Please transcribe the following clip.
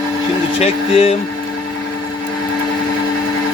Şimdi çektim.